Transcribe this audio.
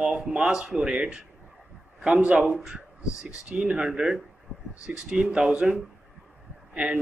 Of mass flow rate comes out 16,000.